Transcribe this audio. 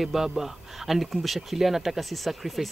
Baba anikumbusha kile anataka si sacrifice.